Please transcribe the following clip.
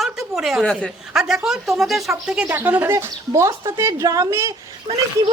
ফালতু পড়ে আছে। আর দেখো তোমাদের সব থেকে দেখানো বস্তাতে ড্রামে, মানে কি।